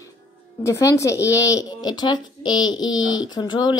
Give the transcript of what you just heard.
Defense EA, attack AE, control.